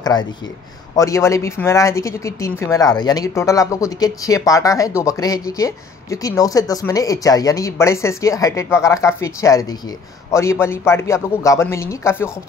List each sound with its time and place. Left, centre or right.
0.0 s speech: centre